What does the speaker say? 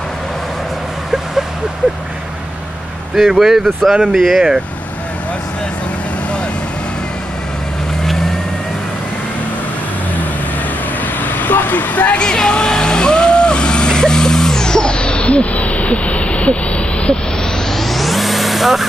Dude, wave the sun in the air. Hey, watch this. Let me get the bus. Fucking faggot!